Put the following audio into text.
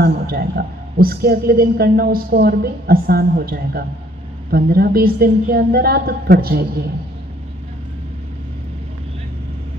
हो जाएगा। उसके अगले दिन करना उसको और भी आसान हो जाएगा। 15-20 दिन के अंदर आदत पड़ जाएगी।